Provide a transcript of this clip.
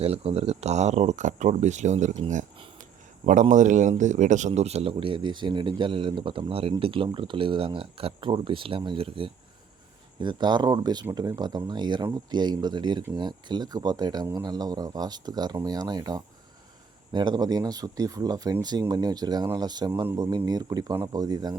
சேலுக்கு வந்திருக்கு. தார் road cut road பேஸ்லேயே வந்துருக்குங்க. வடமதுரையிலேருந்து வேடசந்தூர் செல்லக்கூடிய தேசிய நெடுஞ்சாலையிலேருந்து பார்த்தோம்னா 2 கிலோமீட்டர் தொலைவு தாங்க. கட் ரோடு பேஸில் அமைஞ்சிருக்கு. இது தார் ரோடு பேஸ் மட்டுமே பார்த்தோம்னா 250 அடி இருக்குங்க. கிழக்கு பார்த்த இடமுங்க. நல்ல ஒரு வாஸ்துக்கு அருமையான இடம். இந்த இடத்த பார்த்தீங்கன்னா சுற்றி ஃபுல்லாக ஃபென்சிங் பண்ணி வச்சுருக்காங்க. நல்லா செம்மண் பூமி, நீர்பிடிப்பான பகுதி தாங்க.